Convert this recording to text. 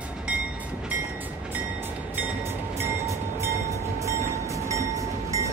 (no speech)